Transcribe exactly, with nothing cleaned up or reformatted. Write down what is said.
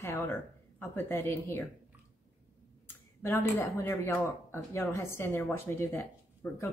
Powder. I'll put that in here. But I'll do that whenever y'all, uh, y'all don't have to stand there and watch me do that. Go.